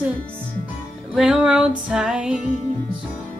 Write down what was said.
Railroad ties.